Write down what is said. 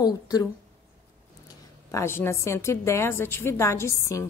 Outro. Página 110, atividade 5.